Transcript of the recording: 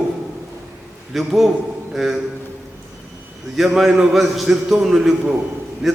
Любов, я маю на увазі жертовну любов. Не